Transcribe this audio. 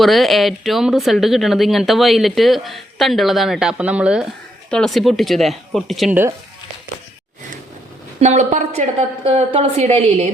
ഏറ്റവും റിസൾട്ട് കിട്ടണത് ഇങ്ങനത്തെ വയലറ്റ് തണ്ടുള്ളതാണ് കേട്ടോ. അപ്പം നമ്മൾ തുളസി പൊട്ടിച്ചിട്ടുണ്ട്. നമ്മൾ പറിച്ചെടുത്ത തുളസിയുടെ ഇലയില്ലേ,